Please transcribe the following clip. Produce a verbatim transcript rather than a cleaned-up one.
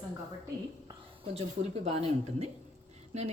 కాబట్టి కొంచెం పులిపి బాగానే ఉంటుంది. నేను.